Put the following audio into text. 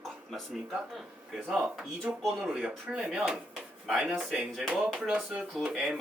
맞습니까? 응. 그래서 이 조건으로 우리가 풀려면 마이너스 n제곱 플러스 9m.